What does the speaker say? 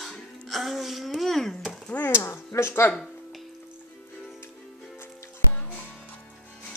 That's good.